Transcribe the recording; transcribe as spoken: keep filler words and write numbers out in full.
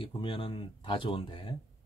보면은 다 좋은데.